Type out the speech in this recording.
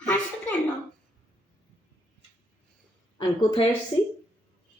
হাসো কেন? আমি কোথায় আসছি?